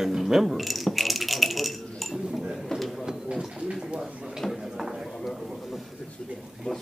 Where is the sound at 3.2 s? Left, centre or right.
Right.